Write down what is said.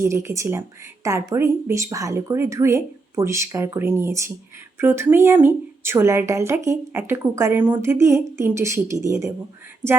রেখেছিলাম, তারপরেই বেশ ভালো করে ধুয়ে পরিষ্কার করে নিয়েছি। প্রথমেই আমি ছোলার ডালটাকে একটা কুকারের মধ্যে দিয়ে 3টে সিটি দিয়ে দেবো।